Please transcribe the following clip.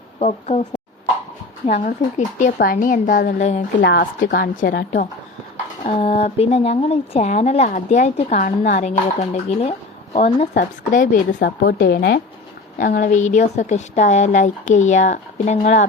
ഒക്കെ ഞങ്ങൾക്ക് കിട്ടിയ പണി എന്താണെന്നുള്ളത് നിങ്ങൾക്ക് ലാസ്റ്റ് കാണിച്ചു തരാം കേട്ടോ. പിന്നെ ഞങ്ങൾ ഈ ചാനൽ ആദ്യമായിട്ട് കാണുന്ന ആരെങ്കിലുമൊക്കെ ഉണ്ടെങ്കിൽ ഒന്ന് സബ്സ്ക്രൈബ് ചെയ്ത് സപ്പോർട്ട് ചെയ്യണേ. ഞങ്ങളെ വീഡിയോസൊക്കെ ഇഷ്ടമായാൽ ലൈക്ക് ചെയ്യുക. പിന്നെ നിങ്ങളെ.